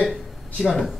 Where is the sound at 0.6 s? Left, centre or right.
Centre.